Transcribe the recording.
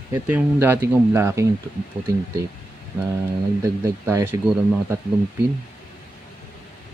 Ito yung dati kong blocking puting tape na nagdagdag tayo siguro mga 3 pin.